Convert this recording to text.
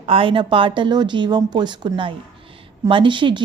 ఆయన పాటలో జీవం పోసుకున్నాయి. మనిషి.